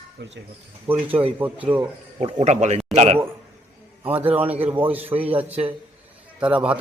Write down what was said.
পরিচয়পত্র। ওটা বলেন, দাঁড়ান। আমাদের অনেকের বয়স হয়ে যাচ্ছে, তারা ভাতা।